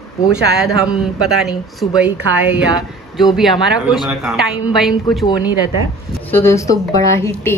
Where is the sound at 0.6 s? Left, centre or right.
Centre.